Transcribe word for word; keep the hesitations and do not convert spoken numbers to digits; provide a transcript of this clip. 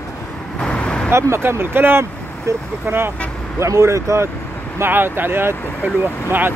قبل ما أكمل كلام اشتركوا في القناة واعملوا لايكات مع تعليقات حلوة مع.